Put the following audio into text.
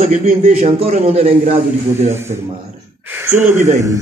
Che lui invece ancora non era in grado di poter affermare. Solo vivendo.